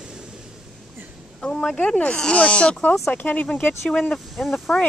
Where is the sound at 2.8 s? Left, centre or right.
Left.